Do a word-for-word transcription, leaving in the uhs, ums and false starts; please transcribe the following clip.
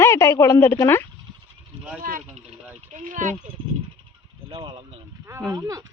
ഏട്ടായി കുളം എടുക്കണ? തിങ്കളാഴ്ച എടുക്കണം, തിങ്കളാഴ്ച. എല്ലാം വളർന്നു.